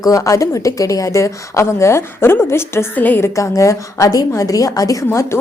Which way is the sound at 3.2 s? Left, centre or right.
Left.